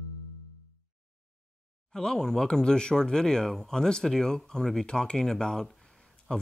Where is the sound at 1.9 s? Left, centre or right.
Centre.